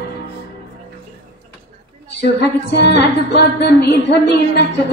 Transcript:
সোহাগ চাঁদ বদনি ধ্বনি নাচ।